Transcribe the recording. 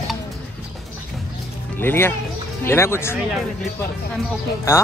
ले लिया? लेना कुछ? हाँ।